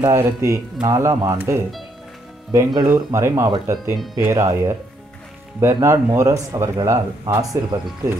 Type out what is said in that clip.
2004ஆம் ஆண்டு பெங்களூர் மறைமாவட்டத்தின் பேராயர் பெர்னார்ட் மோரஸ் அவர்களால் ஆசிர்வதித்து.